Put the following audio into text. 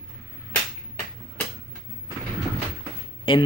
In